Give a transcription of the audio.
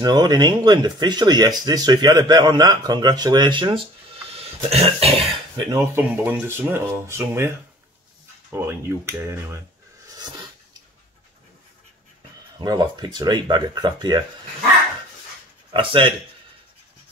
Snowed in England officially yesterday, so if you had a bet on that, congratulations. At Northumberland or something, or somewhere. Well, in UK anyway. Well, I've picked a right bag of crap here. I said